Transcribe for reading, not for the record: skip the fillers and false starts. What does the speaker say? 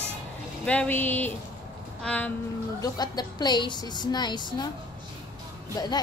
Very look at the place, it's nice, no? But that